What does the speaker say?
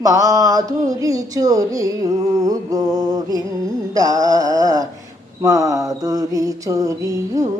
Madhuri ചൊരിയൂ Govinda, Madhuri ചൊരിയൂ.